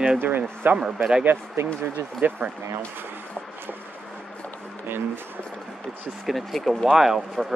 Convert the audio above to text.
During the summer, but I guess things are just different now. And it's just going to take a while for her.